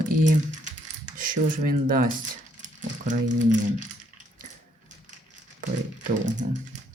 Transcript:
І що ж він дасть Україні по итогу?